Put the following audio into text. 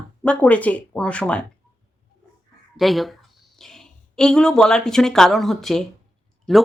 বা করেছে কোনো সময়। যাই হোক, এইগুলো বলার পিছনে কারণ হচ্ছে লোক।